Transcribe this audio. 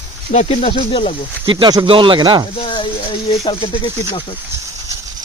না, কীটনাশক দেওয়া লাগবে। কীটনাশক দেওয়ান লাগে না? এটা এই কালকে থেকে কীটনাশক।